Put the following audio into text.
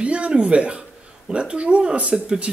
Bien ouvert. On a toujours cette petite